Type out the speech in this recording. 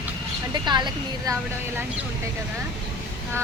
అంటే కాళ్ళకి నీరు రావడం ఇలాంటివి ఉంటాయి కదా.